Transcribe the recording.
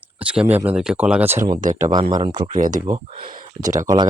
আজকে আমি আপনাদেরকে কলা গাছের মধ্যে একটা বান মারণ প্রক্রিয়া দিব, যেটা কলা।